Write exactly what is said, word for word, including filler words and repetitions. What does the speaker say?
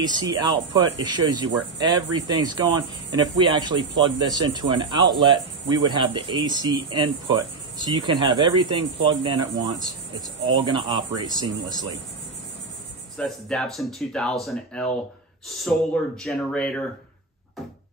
A C output. It shows you where everything's going. And if we actually plug this into an outlet, we would have the A C input. So you can have everything plugged in at once. It's all gonna operate seamlessly. So that's the Dabbsson two thousand L solar generator.